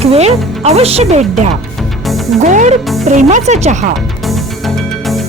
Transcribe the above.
वेळ अवश्य भेट द्या. गोड प्रेमाचा चहा.